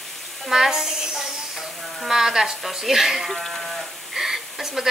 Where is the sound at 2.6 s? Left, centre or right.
Centre.